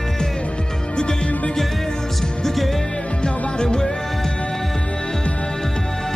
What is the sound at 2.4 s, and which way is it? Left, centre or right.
Music, centre.